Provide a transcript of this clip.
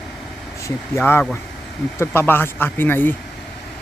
Enchente de água. Não pra barra Arpina aí.